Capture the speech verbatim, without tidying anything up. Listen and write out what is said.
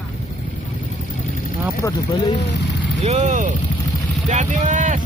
Ngapa tak balik? Yo. Hati-hati, Mas.